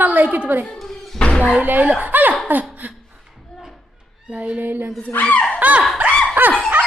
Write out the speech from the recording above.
আল্লাহ, কি হতে পারে? লা ইলাহা ইল্লা আল্লাহ, লা ইলাহা ইল্লা আনতা সুবহানাকা।